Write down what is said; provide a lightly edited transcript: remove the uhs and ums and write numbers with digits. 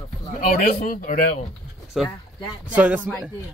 Oh, this one or that one? So that's one right there.